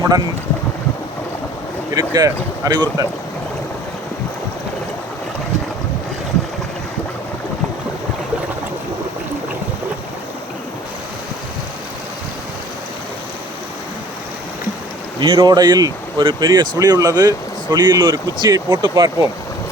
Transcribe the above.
உடன் இருக்க அறிவுறுத்தல். நீரோடையில் ஒரு பெரிய சுழி உள்ளது. சுழியில் ஒரு குச்சியை போட்டு பார்ப்போம்.